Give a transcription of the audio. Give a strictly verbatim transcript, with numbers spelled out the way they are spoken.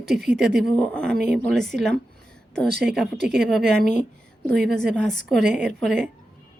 একটি ফিতে দিব আমি বলেছিলাম, তো সেই কাপড়টিকে এভাবে আমি দুই বাজে ভাঁজ করে এরপরে।